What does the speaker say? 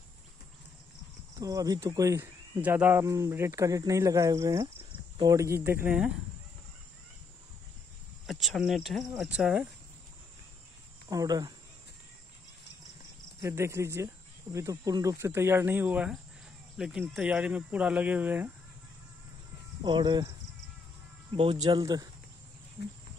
तो अभी तो कोई ज़्यादा रेट का रेट नहीं लगाए हुए हैं। तो और ये देख रहे हैं, अच्छा नेट है, अच्छा है। और ये देख लीजिए, अभी तो पूर्ण रूप से तैयार नहीं हुआ है, लेकिन तैयारी में पूरा लगे हुए हैं और बहुत जल्द।